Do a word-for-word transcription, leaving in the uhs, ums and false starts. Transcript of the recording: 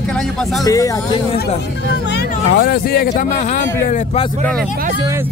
El año pasado. Sí, aquí en esta. Ahora sí, es que está más amplio el espacio. Todo. El espacio es.